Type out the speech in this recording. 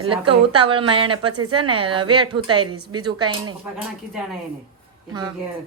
એટલે કે ઉતાવળમાં એને પછી છે ને વેઠ ઉતારીશ, બીજું કાંઈ નહીં. પપ્પા ઘણા ખીજાણા એને. એટલે કે.